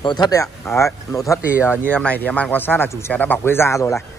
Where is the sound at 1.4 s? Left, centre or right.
Centre.